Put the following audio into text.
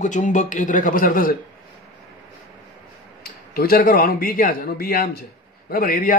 ચુંબક રેખા પસાર થશે. તો વિચાર કરો, આનું બી ક્યાં છે? આનું બી આમ છે, બરાબર? એરિયા.